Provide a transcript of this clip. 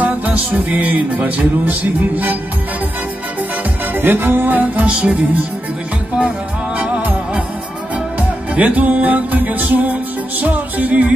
Dashurinë pa xhelozi, e dua dashurinë dhe këtë para, e dua të ketë shumë shoqëri.